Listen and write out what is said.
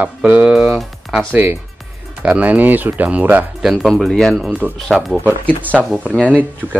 Kabel AC, karena ini sudah murah, dan pembelian untuk subwoofer, kit subwoofernya ini juga